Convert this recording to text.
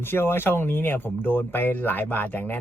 เชื่อว่าช่องนี้เนี่ยผมโดนไปหลายบาทอย่างแน่